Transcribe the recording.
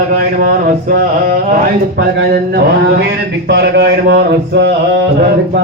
నమో నమః స్వాహా. వాయు దిక్పాలకాయ నమః. ఓం కుబేర దిక్పాలకాయ నమో నమః స్వాహా.